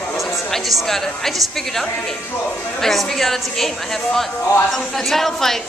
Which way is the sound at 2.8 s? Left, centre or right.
Centre.